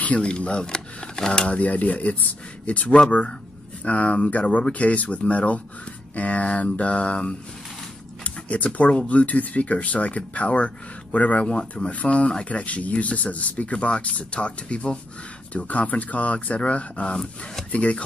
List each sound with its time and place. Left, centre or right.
0.0 s speech: left
1.5 s speech: left
17.1 s speech: centre
17.6 s speech: left